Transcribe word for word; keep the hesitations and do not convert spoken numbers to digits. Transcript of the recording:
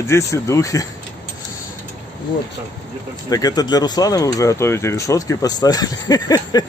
Здесь и духи. Вот. Так это для Руслана вы уже готовите, решетки поставили?